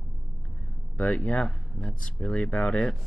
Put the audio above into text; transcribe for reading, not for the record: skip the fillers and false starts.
But yeah, that's really about it.